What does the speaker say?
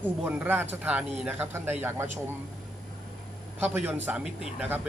อุบลราชธานีนะครับ ท่านใดอยากมาชม ภาพยนตร์สามมิตินะครับ